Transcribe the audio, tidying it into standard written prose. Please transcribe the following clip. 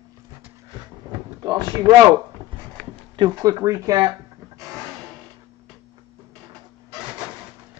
That's all she wrote. Do a quick recap.